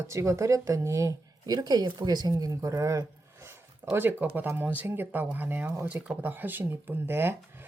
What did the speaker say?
찍어 드렸더니 이렇게 예쁘게 생긴 거를 어제 거보다 못 생겼다고 하네요. 어제 거보다 훨씬 이쁜데.